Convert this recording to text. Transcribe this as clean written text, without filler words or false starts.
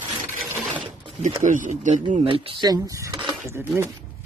Because it didn't make sense. Dit het nie.